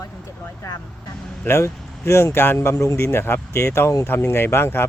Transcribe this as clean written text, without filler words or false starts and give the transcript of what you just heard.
500-700 กรัม แล้วเรื่องการบำรุงดินนะครับ เจ๊ต้องทำยังไงบ้างครับ